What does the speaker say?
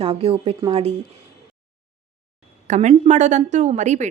ಶಾವಿಗೆ ಉಪ್ಪಿಟ್ಟು ಮಾಡಿ ಕಮೆಂಟ್ ಮಾಡೋದಂತೂ ಮರಿಬೇಡಿ.